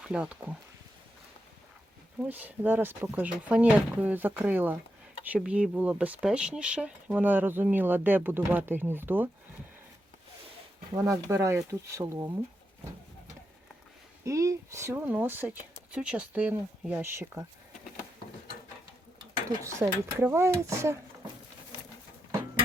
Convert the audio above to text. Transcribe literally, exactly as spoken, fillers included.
Шухлядку. Ось зараз покажу. Фанеркою закрила, щоб їй було безпечніше. Вона розуміла, де будувати гніздо. Вона збирає тут солому і всю носить цю частину ящика. Тут все відкривається.